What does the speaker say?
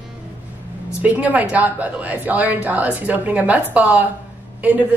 Speaking of my dad, by the way, if y'all are in Dallas, he's opening a med spa end of the